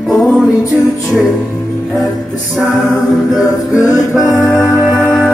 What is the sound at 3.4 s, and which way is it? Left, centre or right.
Music, left.